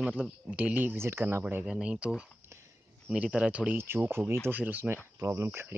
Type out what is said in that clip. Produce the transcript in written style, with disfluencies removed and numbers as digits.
मतलब daily visit करना पड़ेगा, नहीं तो मेरी तरह थोड़ी चूक हो गई तो फिर उसमें प्रॉब्लम खड़ी।